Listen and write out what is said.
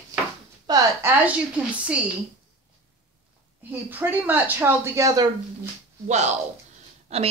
But as you can see, he pretty much held together well.